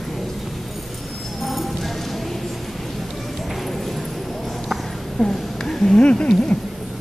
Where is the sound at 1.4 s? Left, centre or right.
Centre.